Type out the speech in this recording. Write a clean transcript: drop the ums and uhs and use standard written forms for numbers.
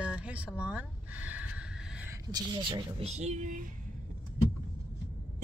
The hair salon. Gia's right over here.